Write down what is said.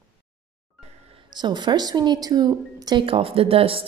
So first we need to take off the dust.